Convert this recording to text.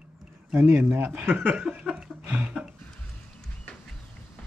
I need a nap.